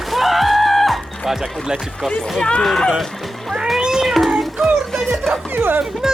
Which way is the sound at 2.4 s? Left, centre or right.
Left.